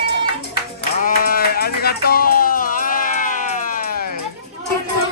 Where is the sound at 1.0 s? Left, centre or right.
Left.